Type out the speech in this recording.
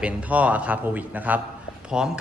เป็นท่อ Akrapovic นะครับ พร้อม